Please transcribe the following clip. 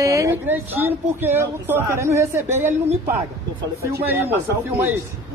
Agredindo porque eu tô querendo receber e ele não me paga. Filma aí, moço, filma aí.